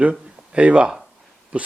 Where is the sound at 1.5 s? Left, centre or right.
Right.